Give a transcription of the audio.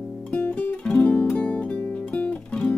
(no speech)